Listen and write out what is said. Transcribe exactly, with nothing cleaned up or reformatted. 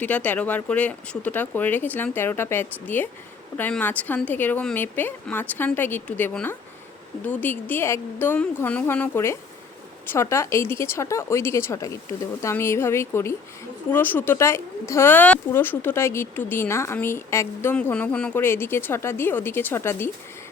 সুতিটা তেরো বার করে সুতোটা করে রেখেছিলাম তেরোটা প্যাচ দিয়ে, ওটা আমি মাঝখান থেকে এরকম মেপে মাঝখানটায় গিট্টু দেবো না, দুদিক দিয়ে একদম ঘন ঘন করে ছটা, এই দিকে ছটা ওই দিকে ছটা গিট্টু দেবো। তো আমি এইভাবেই করি, পুরো সুতোটায় ধ পুরো সুতোটায় গিট্টু দিই না, আমি একদম ঘন ঘন করে এদিকে ছটা দিই ওদিকে ছটা দিই।